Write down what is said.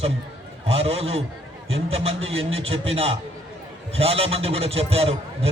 ఆ రోజు ఎంతమంది ఎన్ని చెప్పినా చాలా మంది కూడా చెప్పారు.